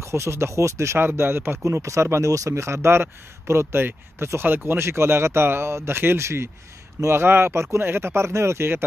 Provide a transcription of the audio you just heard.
خصوص د خوست د ښار د پارکونو په سر باندې اوس هم خاردار پروت دی، ترڅو خلک ونه شي کولای هغه ته داخل شي. نو هغه پارکونه هغه ته پارک نه ویل کېږي.